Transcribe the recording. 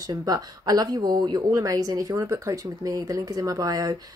But I love you all. You're all amazing. If you want to book coaching with me, the link is in my bio.